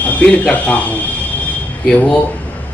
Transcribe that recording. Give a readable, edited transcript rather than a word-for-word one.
Appeal करता हूँ कि वो।